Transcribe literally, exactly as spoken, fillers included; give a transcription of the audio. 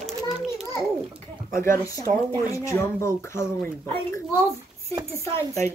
Mommy, look. Oh, I got a Star Wars jumbo coloring book. I love synthesizers.